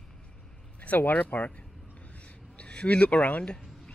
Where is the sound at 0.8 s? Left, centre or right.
Left.